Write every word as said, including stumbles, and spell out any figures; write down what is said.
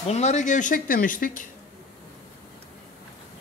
Bunları gevşek demiştik.